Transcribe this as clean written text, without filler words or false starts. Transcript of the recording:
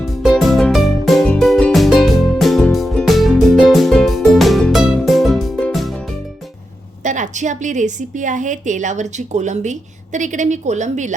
तर आजची आपली रेसिपी आहे तेलावरची कोलंबी. तर इकडे मी कोलंबीला